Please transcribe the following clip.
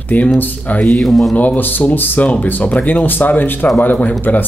Temos aí uma nova solução, pessoal. Para quem não sabe, a gente trabalha com recuperação.